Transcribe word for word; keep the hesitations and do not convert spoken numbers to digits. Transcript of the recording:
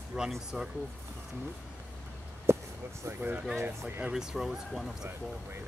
Running circle of the move. It looks like Where you go, like every throw is one of the four.